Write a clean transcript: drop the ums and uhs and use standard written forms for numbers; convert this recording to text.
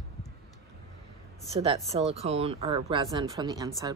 So that silicone or resin from the inside